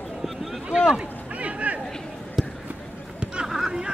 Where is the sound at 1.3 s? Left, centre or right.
Right.